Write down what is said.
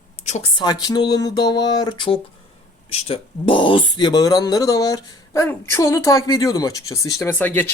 Çok sakin olanı da var. Çok işte boss diye bağıranları da var. Ben çoğunu takip ediyordum açıkçası. İşte mesela.